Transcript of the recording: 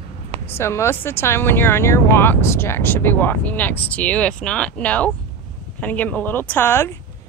So most of the time when you're on your walks, Jack should be walking next to you. If not, no. Kind of give him a little tug.